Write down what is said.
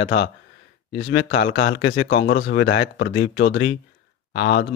था, जिसमें कालका हलके से कांग्रेस विधायक प्रदीप चौधरी, आम।